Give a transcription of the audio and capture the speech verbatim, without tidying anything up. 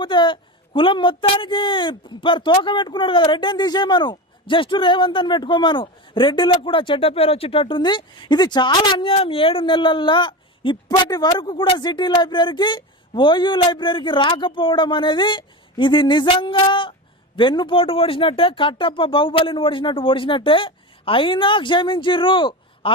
లేకపోతే కులం మొత్తానికి ప- తోక పెట్టుకున్నాడు కదా, రెడ్డి అని తీసేయమను, జస్ట్ రేవంత్ అని పెట్టుకోమను. రెడ్డిలకు కూడా చెడ్డ పేరు వచ్చేటట్టుంది. ఇది చాలా అన్యాయం. ఏడు నెలల్లో ఇప్పటి వరకు కూడా సిటీ లైబ్రరీకి, ఓయూ లైబ్రరీకి రాకపోవడం అనేది ఇది నిజంగా వెన్నుపోటు పొడిచినట్టే, కట్టప్ప బాహుబలిని పొడిచినట్టు పొడిచినట్టే. అయినా క్షమించిర్రు.